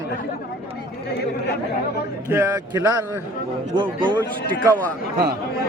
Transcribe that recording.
खिलार गोवंश टिकावा.